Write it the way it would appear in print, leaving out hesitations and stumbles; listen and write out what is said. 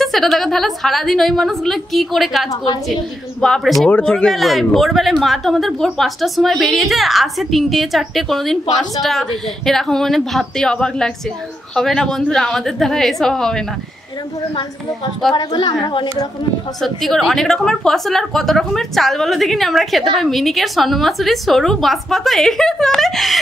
সেটা দেখো তাহলে সারাদিন ওই মানুষগুলো কি করে কাজ করছে, বাপরে। ভোরবেলায় মা তো আমাদের ভোর 5টার সময় বেরিয়ে যায়, আসে 3টে 4টে, কোনোদিন 5টা, এরকম মানে ভাবতেই অবাক লাগছে। হবে না বন্ধুরা, আমাদের দ্বারা এসব হবে না। এরকম ভাবে মানুষগুলো কষ্ট করে বলে আমরা অনেক রকমের ফসল, সত্যি করে অনেক রকমের ফসল আর কত রকমের চাল বলো দেখিনি আমরা খেতে পাই। মিনিকেট, স্বর্ণমাসুরি, সরু বাঁশপাতা, মানে।